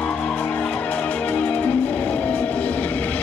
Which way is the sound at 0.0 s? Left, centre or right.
Centre.